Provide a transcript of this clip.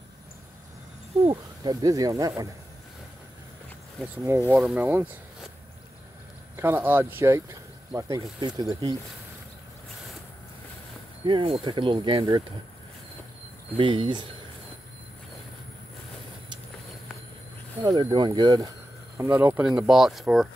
Ooh, got dizzy on that one. Got some more watermelons. Kind of odd shaped, but I think it's due to the heat. Yeah, we'll take a little gander at the bees. Oh, they're doing good. I'm not opening the box for